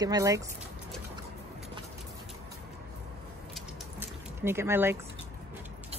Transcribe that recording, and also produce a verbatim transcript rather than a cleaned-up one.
Get my legs? Can you get my legs?